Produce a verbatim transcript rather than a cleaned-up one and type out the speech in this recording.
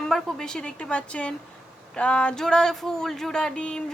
Number খুব বেশি দেখতে পাচ্ছেন, জোড়া ফুল, জোড়া ডিম।